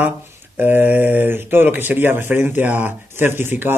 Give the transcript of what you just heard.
Todo lo que sería referente a certificados.